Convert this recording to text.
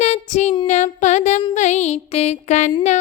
சின்ன பதம் வைத்து கண்ணா.